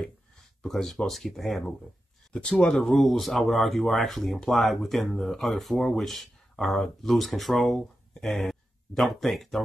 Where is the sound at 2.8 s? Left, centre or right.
Centre.